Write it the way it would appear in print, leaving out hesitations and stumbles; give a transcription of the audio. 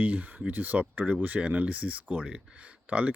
কিছু সফটওয়্যারে বসে অ্যানালিসিস করে, তাহলে।